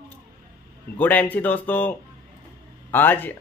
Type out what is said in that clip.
Good MC दोस्तों, आज।